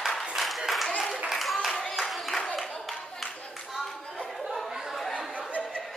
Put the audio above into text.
That is a taller Anthony. Wait, nobody.